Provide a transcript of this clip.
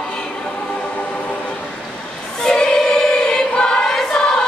Si quaeso.